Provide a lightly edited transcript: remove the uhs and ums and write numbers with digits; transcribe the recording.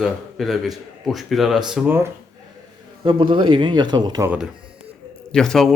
Belə bir boş bir arası var. Və burada da evin yataq otağıdır. Yataq.